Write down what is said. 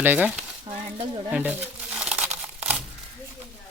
काय? हँडल जोडा. हँडल.